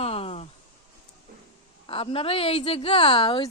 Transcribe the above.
আপনারা এই জায়গা ওই।